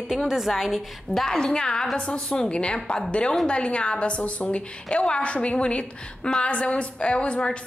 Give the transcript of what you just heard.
Tem um design da linha A da Samsung, né? Padrão da linha A da Samsung. Eu acho bem bonito, mas é um smartphone.